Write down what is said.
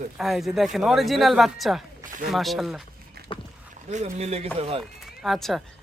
এই যে দেখেন অরিজিনাল বাচ্চা, মাশাআল্লাহ। দেখেন মিলে গেছে ভাই। আচ্ছা।